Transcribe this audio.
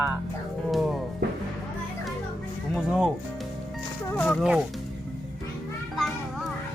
Kuv mus zus, kuv mus zus.